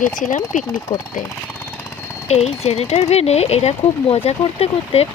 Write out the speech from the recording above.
গেছিলাম পিকনিক করতে। এই জেনারেটর ভ্যানে এরা খুব মজা করতে করতে।